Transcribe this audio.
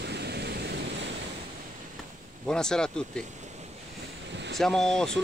Buonasera a tutti. Siamo.